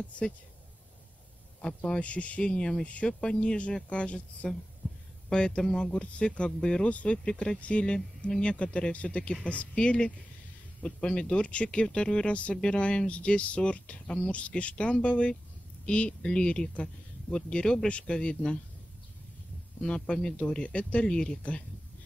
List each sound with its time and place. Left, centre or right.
1.6 s a man's voice: centre
2.0 s speech: left
2.5 s speech: left
5.6 s a man's voice: centre
5.9 s speech: left
6.9 s speech: left
7.2 s speech: left
18.1 s speech: centre
19.8 s speech: left